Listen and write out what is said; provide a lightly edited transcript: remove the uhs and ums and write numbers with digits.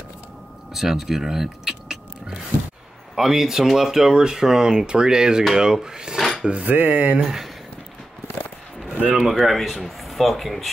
Sounds good, right? I'm eating some leftovers from 3 days ago. Then I'm gonna grab me some fucking